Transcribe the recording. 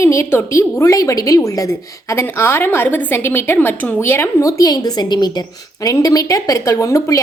நீர்த்தொட்டி உருளை வடிவில் உள்ளது. அதன் ஆரம் 60 சென்டிமீட்டர் மற்றும் உயரம் 105 centimetre. 2 metre பெருக்கல் 1.